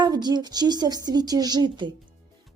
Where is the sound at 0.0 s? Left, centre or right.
Centre.